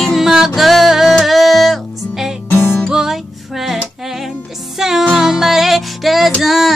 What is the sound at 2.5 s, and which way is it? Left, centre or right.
Music, left.